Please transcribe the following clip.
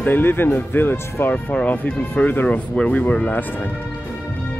They live in a village far, far off, even further off where we were last time.